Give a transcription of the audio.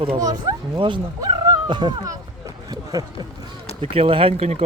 Сподобалось. Можна? Тільки легенько нікого.